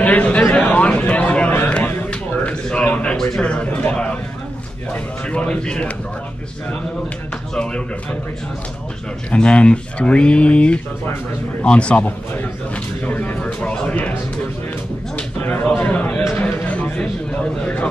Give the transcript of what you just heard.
There's an on So next turn we'll have 2 undefeated regardless. So it'll go. There's no chance. And then 3 Ensemble.